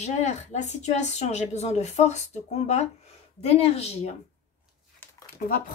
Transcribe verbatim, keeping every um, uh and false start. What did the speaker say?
Gère la situation, j'ai besoin de force, de combat, d'énergie. On va prendre